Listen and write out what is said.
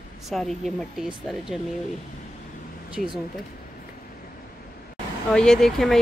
सारी ये मिट्टी इस तरह जमी हुई चीज़ों पे। और ये देखिए, मैं।